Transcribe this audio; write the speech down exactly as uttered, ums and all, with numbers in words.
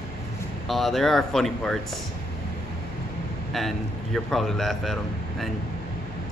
Uh, there are funny parts, and you'll probably laugh at them. And